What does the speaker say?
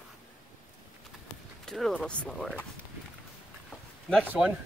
Do it a little slower. Next one.